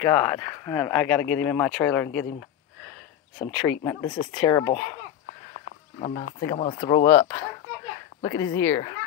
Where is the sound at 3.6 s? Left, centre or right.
Centre.